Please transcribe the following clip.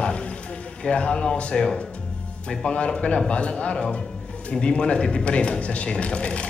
Kaya hanga ako sa'yo. May pangarap ka na balang araw, hindi mo na titipirin ang sachet ng kape.